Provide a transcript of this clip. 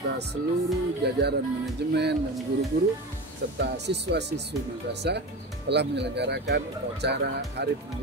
Seluruh jajaran manajemen dan guru-guru serta siswa-siswi madrasah telah menyelenggarakan upacara Hari.